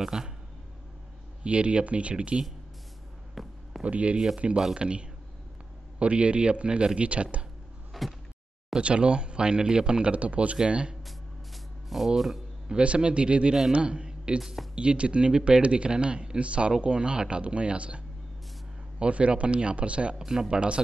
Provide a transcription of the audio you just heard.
का। ये रही अपनी खिड़की और ये रही अपनी बालकनी और ये रही अपने घर की छत। तो चलो फाइनली अपन घर तो पहुंच गए हैं। और वैसे मैं धीरे धीरे है ना ये जितने भी पेड़ दिख रहे हैं ना, इन सारों को है ना हटा दूंगा यहाँ से, और फिर अपन यहाँ पर से अपना बड़ा सा।